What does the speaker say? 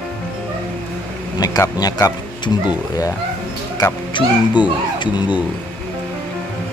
Ini cupnya cup jumbo ya, cup jumbo.